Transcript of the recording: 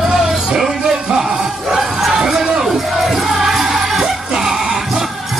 Here we go. Here we go.